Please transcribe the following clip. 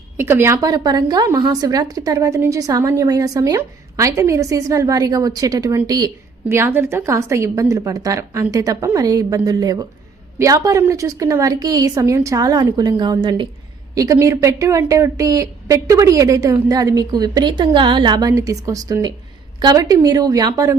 ఇక వ్యాపార పరంగా మహాశివరాత్రి తర్వాత నుంచి సామాన్యమైన సమయం. అయితే మీరు సీజనల్ వారీగా వచ్చేటటువంటి వ్యాధులతో కాస్త ఇబ్బందులు పడతారు, అంతే తప్ప మరే ఇబ్బందులు లేవు. వ్యాపారంలో చూసుకున్న వారికి ఈ సమయం చాలా అనుకూలంగా ఉందండి. ఇక మీరు పెట్టుబడి ఏదైతే ఉందో అది మీకు విపరీతంగా లాభాన్ని తీసుకొస్తుంది. కాబట్టి మీరు వ్యాపారం